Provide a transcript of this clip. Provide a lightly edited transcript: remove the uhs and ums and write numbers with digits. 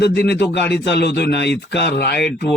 पद्धतीने तो गाडी चालवतोय ना, इतका राईट.